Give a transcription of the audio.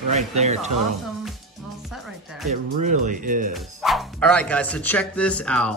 Right there, total. Awesome little set right there. It really is. All right, guys, so check this out.